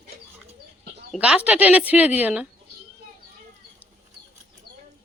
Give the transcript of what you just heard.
গাছটা টেনে ছিঁড়ে দিও না।